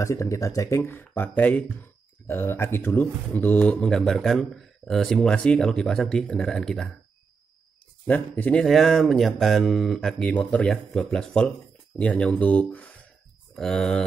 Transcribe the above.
Dan kita checking pakai aki dulu untuk menggambarkan simulasi kalau dipasang di kendaraan kita. Nah, di sini saya menyiapkan aki motor ya 12 volt. Ini hanya untuk